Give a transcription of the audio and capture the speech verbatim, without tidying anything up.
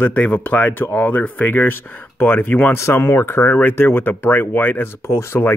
That they've applied to all their figures. But if you want some more current right there with the bright white as opposed to like